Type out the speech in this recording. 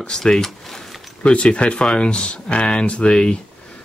The Bluetooth headphones and the